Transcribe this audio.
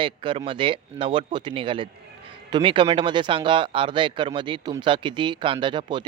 एकरमध्ये 90 पोती निघालेत. तुम्ही कमेंटमध्ये सांगा, अर्धा एकरमध्ये तुमचा किती कांद्याच्या पोते.